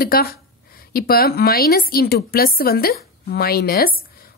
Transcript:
இருக்கா? இப்ப minus into plus வந்து மைனஸ்.